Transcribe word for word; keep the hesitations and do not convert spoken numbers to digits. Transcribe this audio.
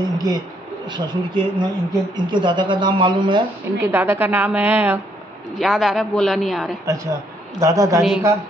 इनके ससुर के न, इनके इनके दादा का नाम मालूम है? इनके दादा का नाम है, याद आ रहा है, बोला नहीं आ रहा है। अच्छा, दादा दादी का?